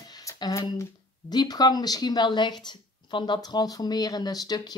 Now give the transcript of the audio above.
Een diepgang misschien wel legt van dat transformerende stukje.